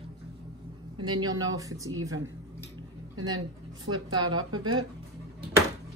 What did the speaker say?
And then you'll know if it's even. And then flip that up a bit.